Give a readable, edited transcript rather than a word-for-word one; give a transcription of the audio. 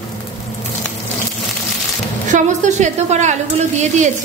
সমস্ত সেদ্ধ করা আলুগুলো দিয়ে দিয়েছি।